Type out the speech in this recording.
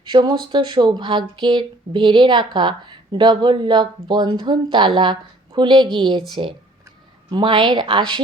সমস্ত সৌভাগ্যের ভেড়ে রাখা ডবল লক বন্ধন তালা খুলে গিয়েছে। মায়ের।